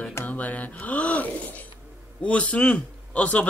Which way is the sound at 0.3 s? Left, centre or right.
Left.